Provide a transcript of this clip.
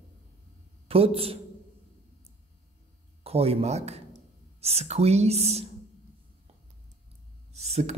Put, koymak. Squeeze, sıkmak.